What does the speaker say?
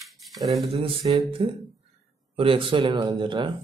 ரெண்டுத்துக்கும் சேர்த்து ஒரு XY line வரைஞ்சிடுறேன்.